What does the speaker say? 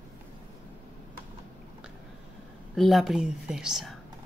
La princesa.